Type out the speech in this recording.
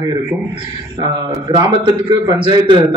இருக்கும். கிராமத்திற்கு பஞ்சாயத்து.